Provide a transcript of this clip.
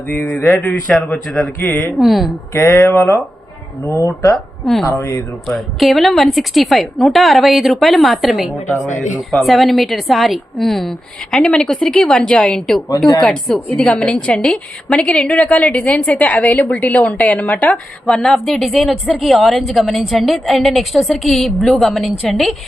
దీని రేటు విషయానికి వచ్చేసరికి కేవలం 165 రూపాయలు. కేవలం 165, 165 రూపాయలు మాత్రమే. 165 రూపాయలు. 7 metre sorry. And మనకి వచ్చరికి one joint, two cuts. ఇది గమనించండి. మనకి రెండు రకాల డిజైన్స్ అయితే అవైలబిలిటీలో ఉంటాయి అనమాట. One of the design వచ్చేసరికి ఆరెంజ్ గమనించండి. అండ్ నెక్స్ట్ వచ్చేసరికి బ్లూ గమనించండి.